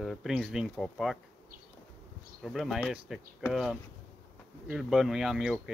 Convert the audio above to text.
Prins din copac. Problema este că îl bănuiam eu că